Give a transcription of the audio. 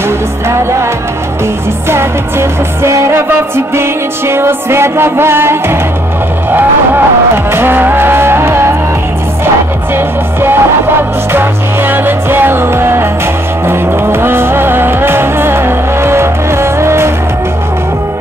Буду страдать. 50 оттенков серого, в тебе ничего светлого. 50 оттенков серого, ну что же я наделала?